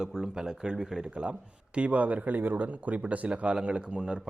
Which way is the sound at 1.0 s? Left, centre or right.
Right.